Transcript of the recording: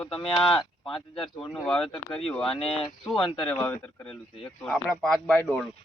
તો તમે આ 5000 છોડનું વાવેતર કર્યું, આને શું અંતરે વાવેતર કરેલું છે એક છોડ? આપણે 5 બાય 1.5.